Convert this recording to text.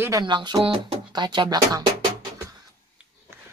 Dan langsung kaca belakang.